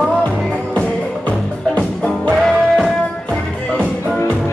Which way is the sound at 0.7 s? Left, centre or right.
Left.